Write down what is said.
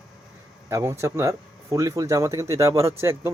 এবং হচ্ছে আপনার ফুললি ফুল জামাতে কিন্তু এটা আবার হচ্ছে একদম।